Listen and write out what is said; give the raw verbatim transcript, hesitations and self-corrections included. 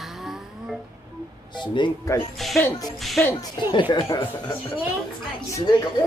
新年会ベンチベンチ新年会。